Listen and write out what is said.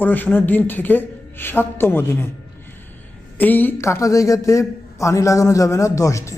অপারেশনের দিন থেকে 7তম দিনে। এই কাটা জায়গাতে পানি লাগানো যাবে না 10 দিন।